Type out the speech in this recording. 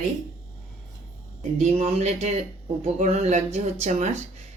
ডিম অমলেটের উপকরণ লাগছে হচ্ছে আমার।